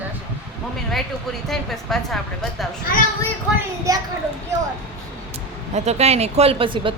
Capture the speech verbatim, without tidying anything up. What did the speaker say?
મમ્મીને વાઈટું પૂરી થાય ને પછી પાછા આપણે બતાવશું. હાલો, હું ખોલીને દેખાડું કેવો. હા, તો કાંઈ નહીં, ખોલ પછી.